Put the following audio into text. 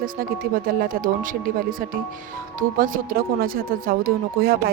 ना किती बदलला त्या दोन शेंडीवालीसाठी. तू पण सूत्र कोणाच्या हातात जाऊ देऊ नको. ह्या.